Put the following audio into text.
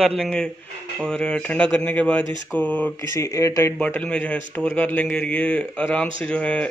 कर लेंगे और ठंडा करने के बाद इसको किसी air tight bottle में जो है स्टोर कर लेंगे। ये आराम से जो है।